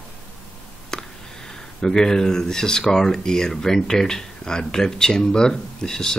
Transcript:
Okay, this is called air vented drip chamber. This is